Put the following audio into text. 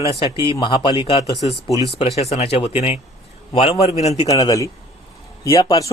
करण्यासाठी महापालिका तसेच पोलीस प्रशासनाच्या वतीने वारंवार विनंती करण्यात आली. या पार्श्व.